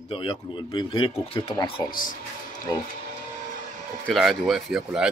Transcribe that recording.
يبداوا ياكلوا البيض، غير الكوكتيل طبعا خالص. اهو الكوكتيل عادي واقف ياكل عادي.